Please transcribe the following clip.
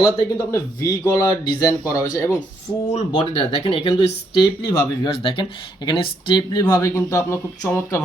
গলাতে কিন্তু আপনার ভি গলার ডিজাইন করা হয়েছে এবং ফুল বডিটা দেখেন, এখানে তো স্টেপলি ভাবে ভিউয়ার্স দেখেন, এখানে স্টেপলি ভাবে কিন্তু আপনার খুব চমৎকার।